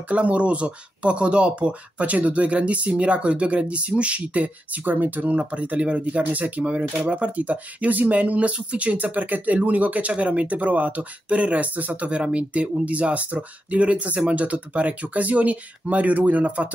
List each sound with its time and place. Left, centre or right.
0.1 s speech: right
4.8 s speech: right
5.3 s speech: right